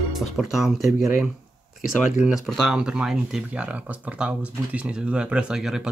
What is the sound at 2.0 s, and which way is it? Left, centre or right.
Speech, centre.